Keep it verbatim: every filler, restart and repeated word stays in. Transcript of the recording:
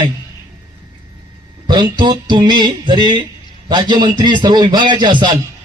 परंतु तुम्ही जरी राज्यमंत्री सर्व विभागाचे असाल.